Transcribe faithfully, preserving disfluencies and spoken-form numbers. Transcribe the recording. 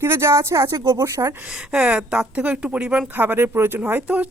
যা আছে আছে গোবর সার, হ্যাঁ, তার থেকেও একটু পরিমাণ খাবারের প্রয়োজন হয়। তো।